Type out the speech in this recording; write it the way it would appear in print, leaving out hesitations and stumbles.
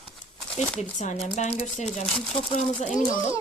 Bekle bir tanem, ben göstereceğim. Şimdi toprağımıza emin olun.